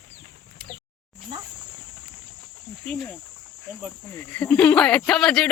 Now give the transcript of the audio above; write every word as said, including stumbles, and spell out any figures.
తిను, ఏం పట్టుకునేది? మా అత్తమ్మ చూడు.